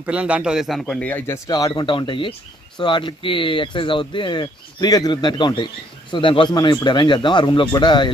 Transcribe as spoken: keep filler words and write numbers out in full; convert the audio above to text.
పిల్లల్ని దాంట్లో వదిలేసాం అనుకోండి, అవి జస్ట్ ఆడుకుంటూ ఉంటాయి. సో వాటికి ఎక్సర్సైజ్ అవుద్ది, ఫ్రీగా తిరుగుతున్నట్టుగా ఉంటాయి. సో దానికోసం మనం ఇప్పుడు అరేంజ్ చేద్దాం. ఆ రూమ్లో కూడా.